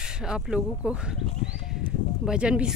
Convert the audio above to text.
आप लोगों को भजन भी।